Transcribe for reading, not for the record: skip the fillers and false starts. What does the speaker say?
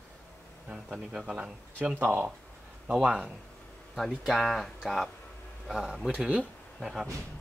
ตอนนี้ก็กำลังเชื่อมต่อ ระหว่าง นาฬิกากับ มือถือนะครับ